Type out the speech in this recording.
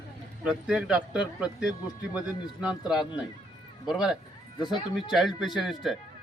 प्रत्येक डॉक्टर प्रत्येक गोष्टीमध्ये निष्णात राहत नाही, बरोबर आहे? जसं तुम्ही चाइल्ड स्पेशलिस्ट आहे.